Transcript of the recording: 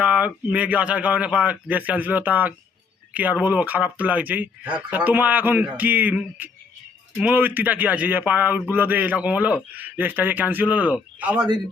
মেঘ আসার কারণে পাড়া রেস ক্যান্সেল হলো, তা কি আর বলবো, খারাপ তো লাগছেই। তা তোমার এখন কি মনোবৃত্তিটা কি আছে যে পাড়াগুলোতে এরকম হলো, রেসটা যে ক্যান্সেল হলো? আবার।